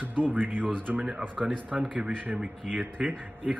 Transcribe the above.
दो वीडियोस जो मैंने अफगानिस्तान के विषय में किए थे, एक।